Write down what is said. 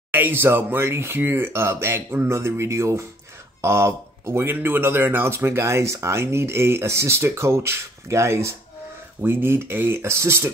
Guys, Marty here, back with another video. We're gonna do another announcement, guys. I need a assistant coach, guys. We need a assistant.